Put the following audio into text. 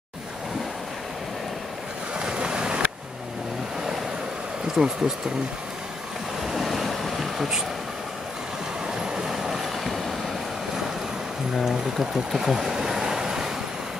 Это он с той стороны. Точно. Да, это каток такой.